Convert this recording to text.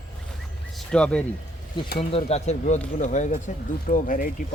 Strawberry, কি সুন্দর গাছের গ্রোথগুলো হয়ে গেছে। দুটো ভ্যারাইটি।